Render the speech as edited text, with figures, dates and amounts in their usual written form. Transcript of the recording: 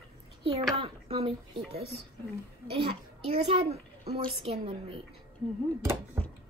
Here, Mommy, eat this. Yours had more skin than meat.